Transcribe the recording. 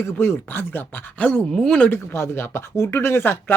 போய் ஒரு பாதுகாப்பா, அதுவும் 3 அடுக்கு பாதுகாப்பா விட்டுடுங்க சார்.